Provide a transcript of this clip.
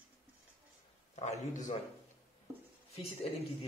على ال U design في CTL MTD.